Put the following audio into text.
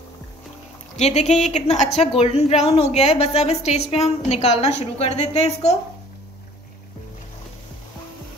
ये देखें ये कितना अच्छा गोल्डन ब्राउन हो गया है। बस अब इस स्टेज पे हम निकालना शुरू कर देते हैं इसको।